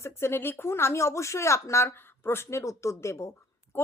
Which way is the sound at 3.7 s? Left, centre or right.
Left.